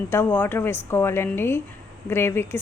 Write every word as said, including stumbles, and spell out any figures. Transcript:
అంతా వాటర్ వేసుకోవాలండి గ్రేవీకి.